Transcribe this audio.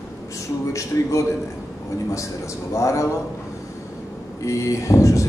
Su već 3 godine, o njima se razgovaralo i što se